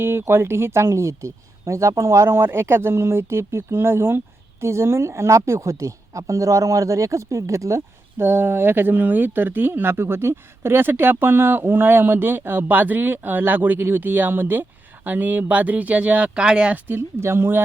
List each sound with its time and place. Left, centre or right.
0.0 s a woman's voice: right
8.2 s speech: right; by 16.7 s centre
17.0 s speech: right